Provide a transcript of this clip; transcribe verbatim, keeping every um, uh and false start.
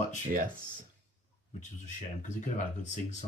Yes. Which was a shame, because he could have had a good sing-song.